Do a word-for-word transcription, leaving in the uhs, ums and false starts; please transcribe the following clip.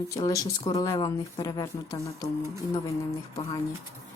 Але щось королева в них перевернута на тому, і новини в них погані.